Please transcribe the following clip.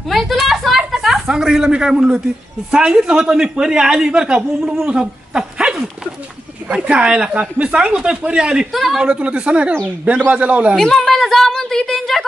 म्हणजे तुला असं वाटतं का? सांग रे हिला मी काय म्हणलो होती? सांगितलं होतं मी, परी आली बरं का, बोंबलू म्हणून सांग. हाय काय का मी सांगतोय परी आली. लावलं तुला दिसत नाही का? बँड बाजा लावला. मी मुंबईला जाऊ म्हणतो, इथे एन्जॉय.